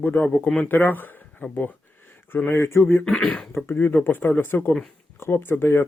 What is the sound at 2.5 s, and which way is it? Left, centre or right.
Speech, left.